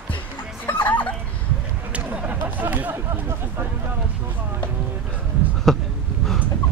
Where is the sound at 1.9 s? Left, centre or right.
Right.